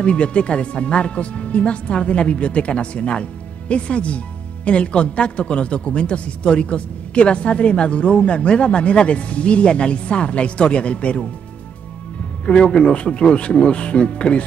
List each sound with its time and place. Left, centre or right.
0.0 s a man's voice: left
12.4 s a man's voice: left